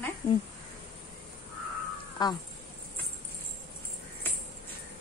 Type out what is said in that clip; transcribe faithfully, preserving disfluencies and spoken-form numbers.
ആ.